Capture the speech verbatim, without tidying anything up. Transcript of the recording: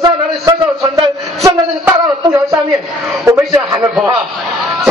拿着小小的传单，站在这个大大的布条下面，我们一起来喊个口号。